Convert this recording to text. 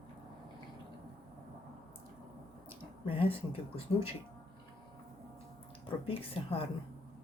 М'ягесенький, вкуснючий. Пропікся гарно.